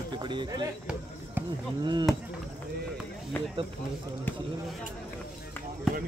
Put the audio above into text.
पड़ी है कि ये तो फिनिश होनी चाहिए।